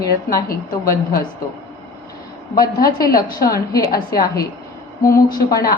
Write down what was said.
मिळत नाही तो बद्ध असतो. बद्धाचे लक्षण हे असे आहे, मुमुक्षुपणा.